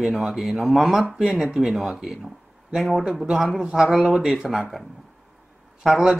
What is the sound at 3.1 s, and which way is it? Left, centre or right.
Speech, centre.